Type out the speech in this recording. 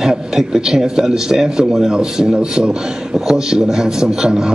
Have to take the chance to understand someone else, you know, so of course you're going to have some kind of